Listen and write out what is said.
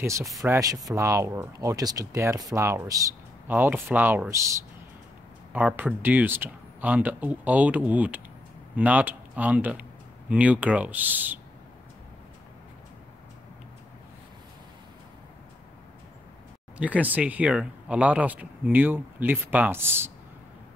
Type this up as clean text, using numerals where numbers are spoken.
It's a fresh flower or just dead flowers. All the flowers are produced on the old wood, not on the new growth. You can see here a lot of new leaf buds.